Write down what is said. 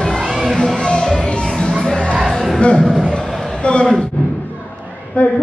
Come on. Hey.